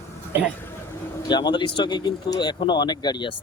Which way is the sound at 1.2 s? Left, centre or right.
Centre.